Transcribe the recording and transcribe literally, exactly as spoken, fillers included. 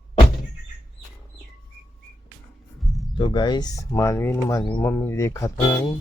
તો ગાઈસ, માનવી ને માનવી મમ્મી દેખાતો નહીં.